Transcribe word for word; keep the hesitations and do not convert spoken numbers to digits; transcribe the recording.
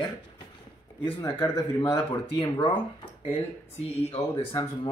Y es una carta firmada por T M Roh, el C E O de Samsung.